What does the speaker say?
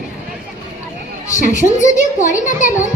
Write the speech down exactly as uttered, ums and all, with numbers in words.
শাসন যদিও করে না তেমন।